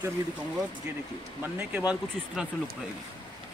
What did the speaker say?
भी दिखाऊंगा। ये देखिए बनने के बाद कुछ इस तरह से लुक रहेगी।